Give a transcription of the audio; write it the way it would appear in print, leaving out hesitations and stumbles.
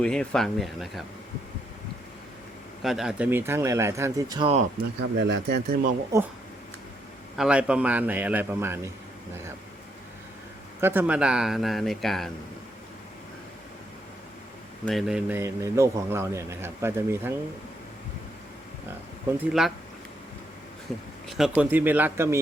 ยให้ฟังเนี่ยนะครับ ก็อาจจะมีทั้งหลาย ๆ ท่านที่ชอบนะครับ หลาย ๆ ท่านที่มองว่าโอ้ อะไรประมาณไหนอะไรประมาณนี้นะครับ ก็ธรรมดานะในการ ในโลกของเราเนี่ยนะครับ ก็จะมีทั้งคนที่รัก แล้วคนที่ไม่รักก็มี